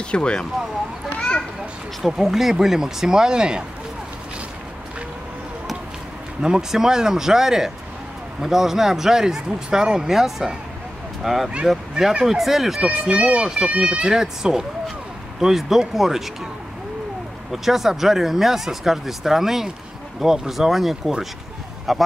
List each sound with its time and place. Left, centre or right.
0.1 s speech: centre
2.0 s speech: centre
6.4 s speech: centre
12.0 s speech: centre
13.1 s speech: right; by 16.3 s centre
17.5 s speech: centre